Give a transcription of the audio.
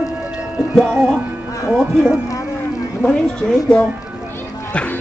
And Bella, all up here. And my name's Jane Doe.